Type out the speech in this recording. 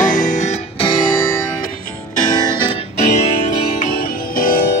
(no speech)